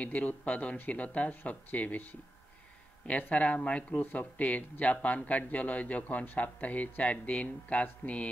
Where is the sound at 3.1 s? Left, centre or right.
Left.